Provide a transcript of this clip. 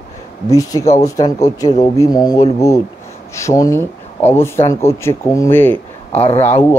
বৃশ্চিকে অবস্থান করছে রবি, মঙ্গল, বুধ। শনি অবস্থান করছে কুম্ভে, আর রাহু।